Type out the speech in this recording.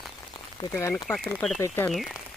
ఇటు వెనక పక్కన కూడా పెట్టాను.